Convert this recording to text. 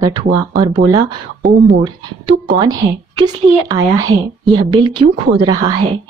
प्रकट हुआ और बोला, ओ मूढ़, तू कौन है, किस लिए आया है, यह बिल क्यों खोद रहा है?